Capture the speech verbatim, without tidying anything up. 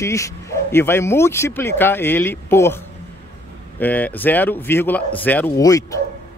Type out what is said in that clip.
X e vai multiplicar ele por é, zero vírgula zero oito.